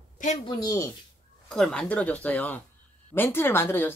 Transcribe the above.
팬분이 그걸 만들어줬어요. 멘트를 만들어줬어요.